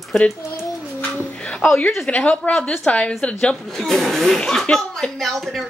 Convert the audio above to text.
Put it. Oh, you're just going to help her out this time instead of jumping. Oh, my mouth and everything.